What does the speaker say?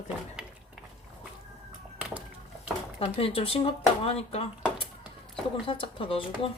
남편이 좀 싱겁다고 하니까 소금 살짝 더 넣어주고.